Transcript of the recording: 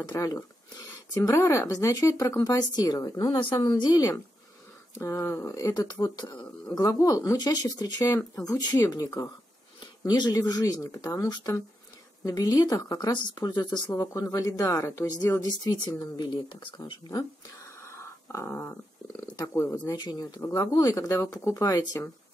Контролер. Timbrare обозначает прокомпостировать, но на самом деле этот вот глагол мы чаще встречаем в учебниках, нежели в жизни, потому что на билетах как раз используется слово convalidare, то есть сделать действительным билет, так скажем, да? Такое вот значение этого глагола. И когда вы покупаете